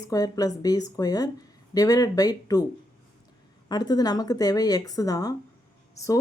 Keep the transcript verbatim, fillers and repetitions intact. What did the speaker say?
Square plus b square divided by two. அடுத்தது நமக்கு தேவை எக்ஸ் தான். ஸோ.